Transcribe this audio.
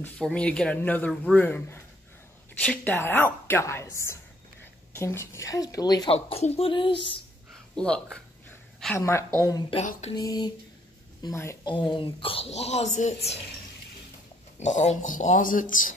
For me to get another room. Check that out, guys. Can you guys believe how cool it is? Look, I have my own balcony, my own closet, my own closet.